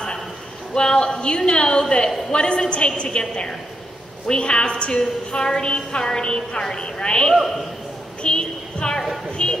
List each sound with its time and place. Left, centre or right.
0.7 s a woman's voice: left
4.9 s a woman's voice: left
8.2 s a sound: left
9.4 s music: left